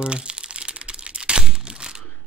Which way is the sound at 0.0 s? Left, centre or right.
Right.